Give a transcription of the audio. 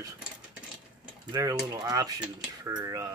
Very little options for